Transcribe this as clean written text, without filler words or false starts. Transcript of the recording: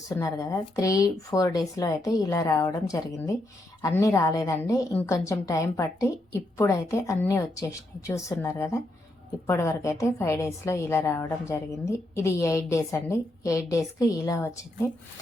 చూస్తున్నారు కదా, 3-4 డేస్లో అయితే ఇలా రావడం జరిగింది. అన్నీ రాలేదండి, ఇంకొంచెం టైం పట్టి ఇప్పుడైతే అన్నీ వచ్చేసినాయి. చూస్తున్నారు కదా, ఇప్పటి వరకు అయితే 5 డేస్లో ఇలా రావడం జరిగింది. ఇది 8 డేస్ అండి. 8 డేస్కి ఇలా వచ్చింది.